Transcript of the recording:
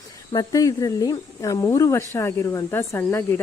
ಮತ್ತು ಇದರಲ್ಲಿ 3 ವರ್ಷ ಆಗಿರುವಂಥ ಸಣ್ಣ ಗಿಡ.